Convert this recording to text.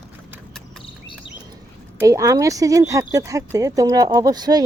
এই আমের সিজন থাকতে থাকতে তোমরা অবশ্যই।